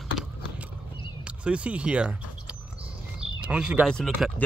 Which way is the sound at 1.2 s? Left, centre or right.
Centre.